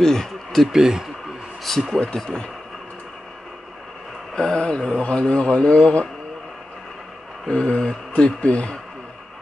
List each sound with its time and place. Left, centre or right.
0.0 s speech: centre
0.7 s speech: centre
1.6 s speech: centre
2.1 s speech: centre
4.4 s a man's voice: left
7.4 s a man's voice: left